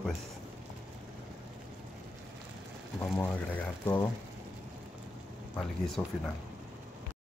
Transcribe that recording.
Pues vamos a agregar todo al guiso final.